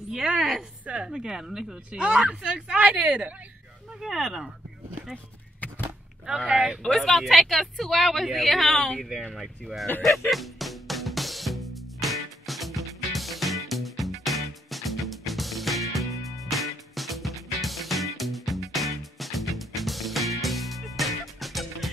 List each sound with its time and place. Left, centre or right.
0.1 s a woman's voice: right
0.4 s a woman's voice: centre
1.9 s a woman's voice: right
2.1 s a woman's voice: right
4.0 s speech: centre
6.2 s speech: centre
6.5 s a woman's voice: right
7.1 s speech: centre
10.3 s music: centre